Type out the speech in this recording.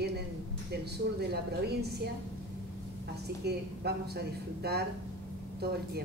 Vienen del sur de la provincia, así que vamos a disfrutar todo el tiempo.